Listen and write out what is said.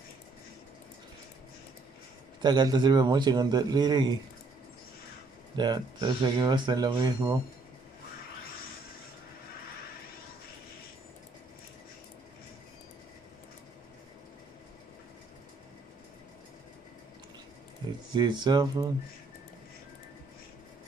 Esta carta sirve mucho contra Lily. Ya, entonces seguimos en lo mismo. Sí.